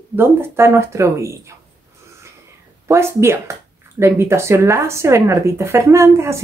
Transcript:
¿Dónde está nuestro ovillo? Pues bien, la invitación la hace Bernardita Fernández, así.